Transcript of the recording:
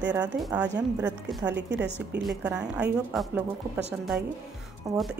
राधे। आज हम व्रत की थाली की रेसिपी लेकर आए। I hope आप लोगों को पसंद आएगी। बहुत।